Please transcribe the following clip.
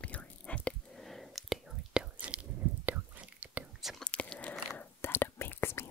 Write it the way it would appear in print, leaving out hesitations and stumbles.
Your head to your toes, toes, toes. That makes me